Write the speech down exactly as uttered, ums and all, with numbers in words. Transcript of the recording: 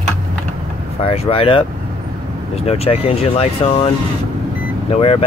Fires right up. There's no check engine lights on, no airbag.